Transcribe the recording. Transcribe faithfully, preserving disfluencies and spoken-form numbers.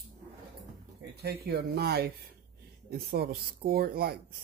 Okay, take your knife and sort of score it like